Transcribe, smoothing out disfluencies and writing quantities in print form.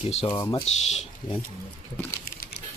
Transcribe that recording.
You so much. Yan.